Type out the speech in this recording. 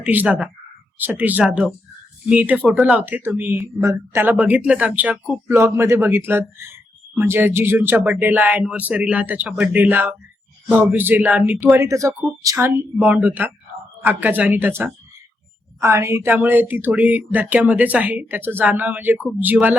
सतीश दादा, सतीश जाधव. मी इथे फोटो लावते, तुम्ही त्याला बघितलं, आमच्या खूप ब्लॉगमध्ये बघितलं, म्हणजे जिजूंच्या बड्डेला, ॲनिव्हर्सरीला, त्याच्या बड्डेला, भाऊबीजेला. नितू आणि त्याचा खूप छान बॉन्ड होता, अक्काचा आणि त्याचा. आणि त्यामुळे ती थोडी धक्क्यामध्येच आहे. त्याचं जाणं म्हणजे खूप जीवाला.